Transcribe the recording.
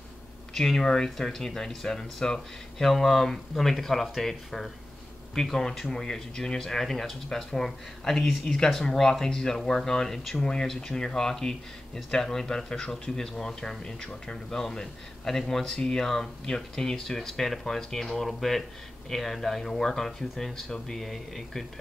January 13th, 97. So he'll make the cutoff date for be going 2 more years of juniors, and I think that's what's best for him. I think he's got some raw things he's got to work on, and 2 more years of junior hockey is definitely beneficial to his long-term and short-term development. I think once he continues to expand upon his game a little bit and work on a few things, he'll be a good pick.